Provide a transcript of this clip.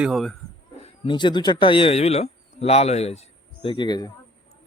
হবে। নিচে দু চারটা ইয়ে হয়েছে বুঝলো, লাল হয়ে গেছে, পেকে গেছে।